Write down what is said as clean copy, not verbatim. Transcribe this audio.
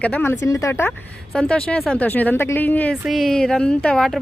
కదా మన చిన్న తోట. సంతోషమే సంతోషం. ఇదంతా క్లీన్ చేసి ఇదంతా వాటర్.